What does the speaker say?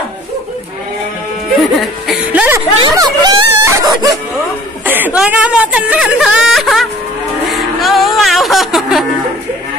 Lah, ngamuk. Lah ngamuk tenan. Wow.